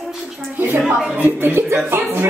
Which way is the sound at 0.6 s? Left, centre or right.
Right.